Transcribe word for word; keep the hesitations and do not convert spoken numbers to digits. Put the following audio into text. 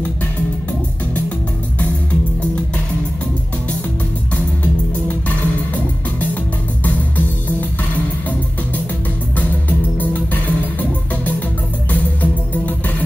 (no speech)